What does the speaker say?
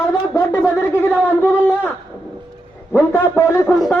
ಯಾವುದೋ ದೊಡ್ಡ ಬೆದರಿಕೆಗೆ ನಾವು ಅಂಜುದಿಲ್ಲ. ಇಂಥ ಪೊಲೀಸ್ ಅಂತ.